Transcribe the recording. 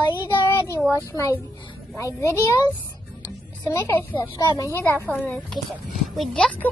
You already watched my videos, so make sure you subscribe and hit that phone notification. We just